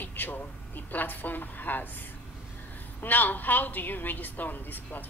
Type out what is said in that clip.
Feature the platform has. Now, how do you register on this platform?